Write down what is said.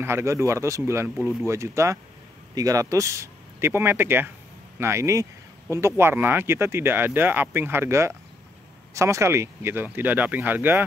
Harga 292.300.000 tipe Matic ya. Nah, ini untuk warna kita tidak ada upping harga sama sekali gitu. Tidak ada upping harga.